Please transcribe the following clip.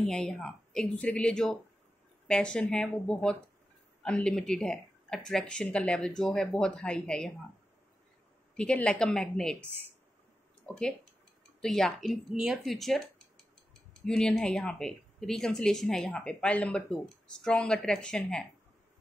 है यहाँ एक दूसरे के लिए जो पैशन है वो बहुत अनलिमिटेड है, अट्रैक्शन का लेवल जो है बहुत हाई है यहाँ, ठीक है, लाइक अ मैग्नेट्स, ओके। तो या in near future union है यहाँ पे, रिकंसिलिएशन है यहाँ पे। Pile number 2 strong attraction है।